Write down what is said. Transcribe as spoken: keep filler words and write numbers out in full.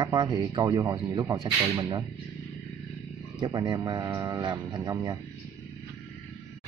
Quá thì coi vô hồi nhiều lúc họ sẽ coi mình nữa. Chúc anh em làm thành công nha.